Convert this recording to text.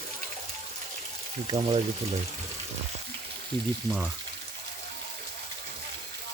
ही कमळाची फुलं आहेत. ही दीपमाळा.